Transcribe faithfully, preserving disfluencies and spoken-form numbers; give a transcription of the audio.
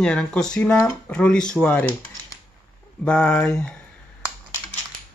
En cocina, Rolly Suárez. Bye.